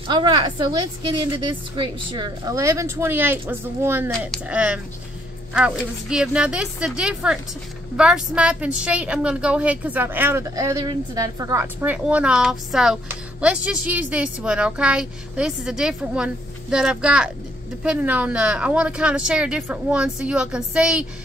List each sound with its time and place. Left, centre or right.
1.0 s a woman's voice: centre